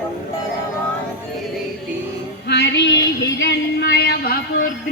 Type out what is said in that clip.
Hari Hiranmaya.